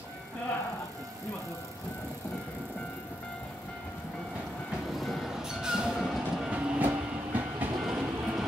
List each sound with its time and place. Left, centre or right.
4.9 s vehicle: centre
5.3 s music: centre
5.9 s train: centre
6.5 s train: centre
7.8 s train: centre